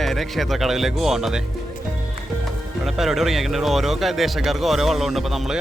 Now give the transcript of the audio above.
നേരെ ക്ഷേത്രക്കടവിലേക്ക് പോകേണ്ടത്. ഇവിടെ പരിപാടി തുടങ്ങിയേക്കുന്നുണ്ട്. ഓരോ ദേശക്കാർക്കും ഓരോ വള്ളമുണ്ട്. അപ്പോൾ നമ്മൾ